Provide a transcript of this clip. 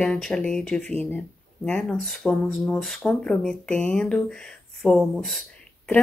A lei divina, né? Nós fomos nos comprometendo, fomos